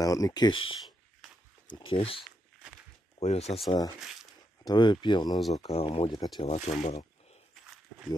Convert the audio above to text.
Ni cash. Ni cash. Kwa hiyo sasa hata wewe pia unaweza ukawa moja kati ya watu ambao.